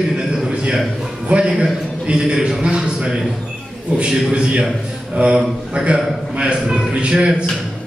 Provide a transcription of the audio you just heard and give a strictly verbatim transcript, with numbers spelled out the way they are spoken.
Это друзья Вадика и теперь уже наши с вами общие друзья. Пока маэстро подключается.